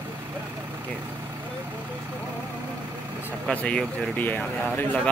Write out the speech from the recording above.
सबका सहयोग जरूरी है यहाँ। यार लगा।